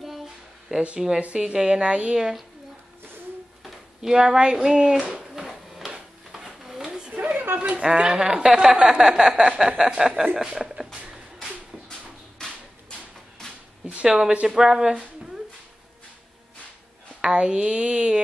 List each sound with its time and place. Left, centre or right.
0.7 s speech: right
1.4 s speech: centre
4.0 s speech: centre
5.3 s a sound: centre
7.1 s a sound: right
7.5 s a woman's voice: right
14.0 s speech: centre
17.2 s speech: right